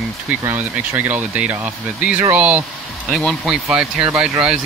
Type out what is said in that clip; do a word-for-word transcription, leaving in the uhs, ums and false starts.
Tweak around with it, make sure I get all the data off of it. These are all, I think, one point five terabyte drives.